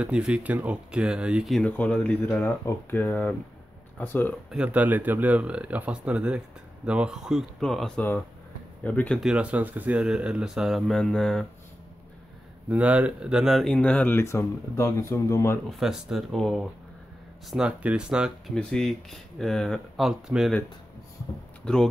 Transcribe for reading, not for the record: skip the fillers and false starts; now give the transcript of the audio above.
Nyfiken och gick in och kollade lite där och alltså helt ärligt, jag fastnade direkt. Den var sjukt bra, alltså jag brukar inte gilla svenska serier eller så här, men den här innehöll liksom dagens ungdomar och fester och snack i snack, musik, allt möjligt. Droger.